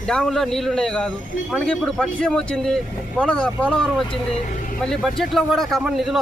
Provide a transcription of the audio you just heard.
డ్యాముల్లో నీళ్లు ఉండేవి కాదు. మనకి ఇప్పుడు పట్టిసీమ వచ్చింది, పోలవరం వచ్చింది, మళ్ళీ బడ్జెట్లో కూడా కమ్మని నిధులు.